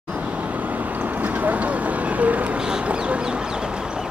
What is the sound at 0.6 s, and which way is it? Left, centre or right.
Vehicle, right.